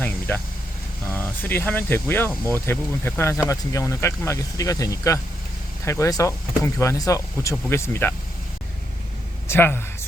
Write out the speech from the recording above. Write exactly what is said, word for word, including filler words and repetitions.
입니다. 어, 수리하면 되고요. 뭐 대부분 백판현상 같은 경우는 깔끔하게 수리가 되니까 탈거해서 부품 교환해서 고쳐 보겠습니다. 자.